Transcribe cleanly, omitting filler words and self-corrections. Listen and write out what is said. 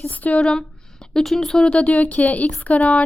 İstiyorum. Üçüncü soruda diyor ki x kare.